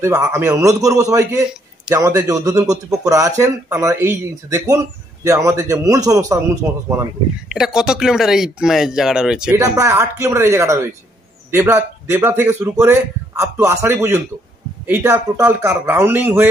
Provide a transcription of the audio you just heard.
আমি অনুরোধ করবো সবাইকে যে আমাদের যে উদ্বোধন কর্তৃপক্ষরা আছেন তারা এই জিনিস দেখুন যে আমাদের যে মূল সমস্যা সমাধান করুন। এটা কত কিলোমিটার এই জায়গাটা রয়েছে? এটা প্রায় 8 কিলোমিটার এই জায়গাটা রয়েছে, ডেবরা থেকে শুরু করে আপ টু আষাঢ়ি পর্যন্ত। এইটা টোটাল রাউন্ডিং হয়ে।